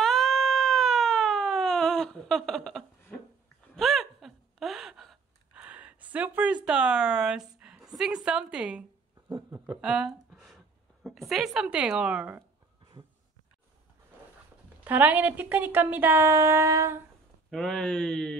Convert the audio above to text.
Superstars, sing something. Say something or. 다랑이네 피크닉 갑니다. Hooray.